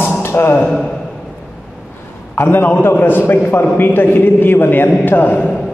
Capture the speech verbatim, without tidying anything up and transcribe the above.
Master. And then out of respect for Peter, he didn't even enter.